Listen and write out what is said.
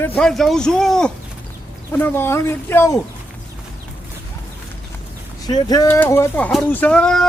શેઠભાઈ, જઉં છું અને વાહન વેચી આવું. શેઠે હોય તો સારું છે.